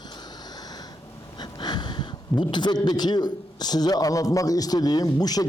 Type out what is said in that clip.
Bu tüfekteki size anlatmak istediğim bu şekilde.